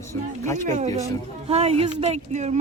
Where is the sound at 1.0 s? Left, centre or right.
Centre.